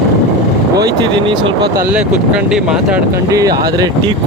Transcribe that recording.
ಹೋಯ್ತಿದ್ದೀನಿ. ಸ್ವಲ್ಪ ಹೊತ್ತು ಅಲ್ಲೇ ಕುತ್ಕೊಂಡು ಮಾತಾಡ್ಕೊಂಡು, ಆದರೆ ಟೀ.